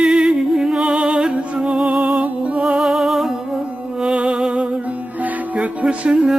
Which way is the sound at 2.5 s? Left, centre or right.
Centre.